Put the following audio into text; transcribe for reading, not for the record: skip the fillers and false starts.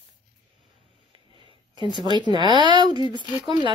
كنت بغيت نعاود نلبس لكم.